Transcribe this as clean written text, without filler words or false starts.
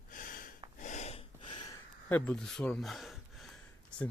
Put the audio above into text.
Хай буде соромно. Всім.